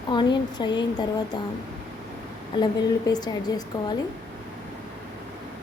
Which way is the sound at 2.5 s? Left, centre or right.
Centre.